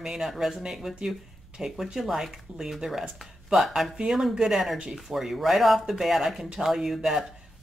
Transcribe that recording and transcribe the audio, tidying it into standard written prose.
May not resonate with you. Take what you like, leave the rest. But I'm feeling good energy for you. Right off the bat, I can tell you that